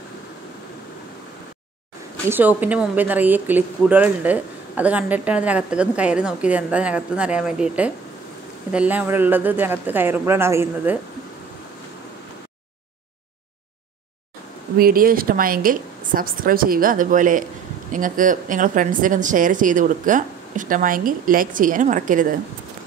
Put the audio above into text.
ഈ ഷോപ്പിന്റെ മുമ്പിൽ നിറയെ കിളിക്കൂടുകളുണ്ട്. അത് കണ്ടിട്ടാണ് ഇതിനകത്തേക്ക് ഒന്ന് കയറി നോക്കിയത്, എന്താ ഇതിനകത്തെന്ന് അറിയാൻ വേണ്ടിയിട്ട്. ഇതെല്ലാം ഇവിടെ ഉള്ളത് ഇതിനകത്ത് കയറുമ്പോഴാണ് അറിയുന്നത്. വീഡിയോ ഇഷ്ടമായെങ്കിൽ സബ്സ്ക്രൈബ് ചെയ്യുക. അതുപോലെ നിങ്ങൾക്ക് നിങ്ങളുടെ ഫ്രണ്ട്സിനൊക്കെ ഒന്ന് ഷെയർ ചെയ്ത് കൊടുക്കുക. ഇഷ്ടമായെങ്കിൽ ലൈക്ക് ചെയ്യാനും മറക്കരുത്.